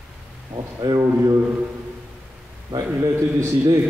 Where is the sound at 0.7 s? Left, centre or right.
Right.